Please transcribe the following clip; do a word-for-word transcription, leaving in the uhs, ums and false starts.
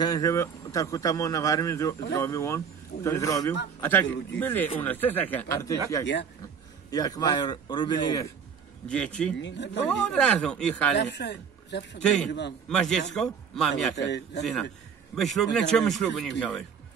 Żeby taką tam na farmie zro, zrobił on, coś zrobił. A tak byli u nas też takie artyści jak, Ja jak major robili, wiesz, dzieci, to od razu jechali. Zawsze, zawsze Ty, nagrywam. masz dziecko? Mam jakie, syna. Bez ślubne, czemu ślubu nie wziąłeś?